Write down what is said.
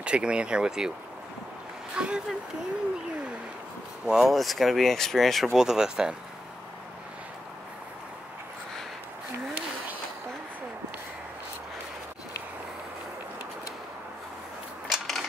Taking me in here with you. I haven't been in here. Well, it's going to be an experience for both of us then. No, expensive.